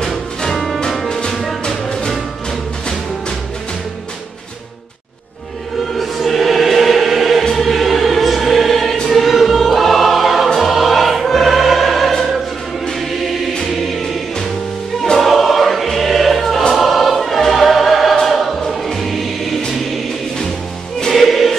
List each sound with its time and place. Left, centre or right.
0.0 s music: centre
1.0 s music: centre
5.9 s music: centre
9.1 s choir: centre
15.1 s music: centre
18.2 s choir: centre
21.1 s music: centre